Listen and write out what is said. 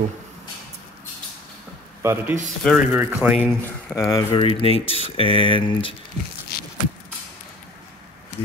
But it is very, very clean, very neat, and the